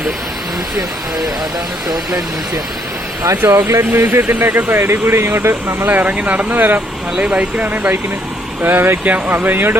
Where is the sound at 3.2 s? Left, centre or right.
Right.